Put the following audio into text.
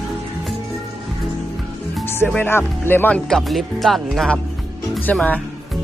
เซเว่นอัพเลมอนกับลิปตันนะครับ ใช่ไหม